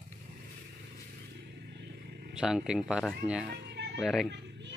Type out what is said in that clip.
Saking parahnya lereng.